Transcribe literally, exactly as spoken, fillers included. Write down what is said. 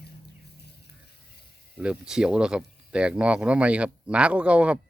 เริ่มเขียวแล้วครับ แตกนอกมาใหม่ครับหนากว่าเก่าครับ